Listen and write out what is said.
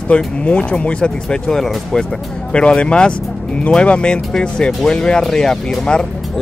Estoy mucho, muy satisfecho de la respuesta, pero además nuevamente se vuelve a reafirmar.